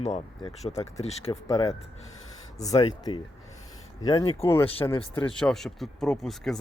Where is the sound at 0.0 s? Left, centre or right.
Left.